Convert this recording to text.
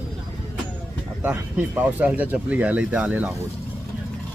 आता आम्ही पावसाळ्याच्या चपली घ्यायला इथे आलेलो आहोत.